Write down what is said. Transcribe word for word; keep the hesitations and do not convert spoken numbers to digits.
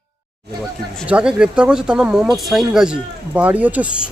বা কি বিষয়? যাকে গ্রেপ্তার করেছে তার নাম মোহাম্মদ সাইন গাজী, বাড়ি হচ্ছে।